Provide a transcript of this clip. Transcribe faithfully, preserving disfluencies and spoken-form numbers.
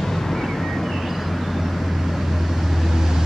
(no speech)